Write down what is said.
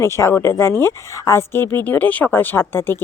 স্বাগত জানিয়ে আজকের ভিডিওটা সকাল 7টা থেকে।